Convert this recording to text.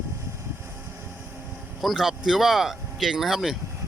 คนขับถือว่าเก่งนะครับนี่